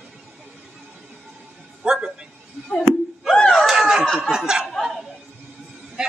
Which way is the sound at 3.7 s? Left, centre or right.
Centre.